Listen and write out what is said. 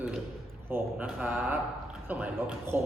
6 นะครับ เครื่องหมายลบคง